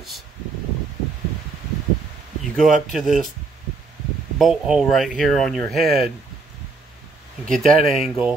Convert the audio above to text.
You go up to this bolt hole right here on your head and get that angle.